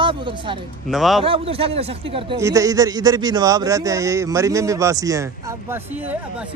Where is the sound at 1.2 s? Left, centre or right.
Centre.